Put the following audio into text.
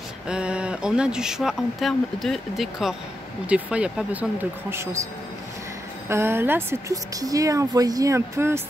On a du choix en termes de décor, ou des fois il n'y a pas besoin de grand chose. Là, c'est tout ce qui est envoyé un peu.